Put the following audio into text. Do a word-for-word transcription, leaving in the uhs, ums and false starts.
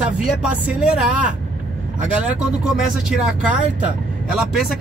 Via é pra acelerar. A galera, quando começa a tirar a carta, ela pensa